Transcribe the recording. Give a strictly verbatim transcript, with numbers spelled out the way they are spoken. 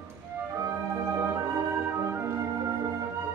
(no speech)